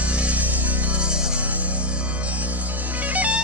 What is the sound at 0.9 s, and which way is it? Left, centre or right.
Music, right.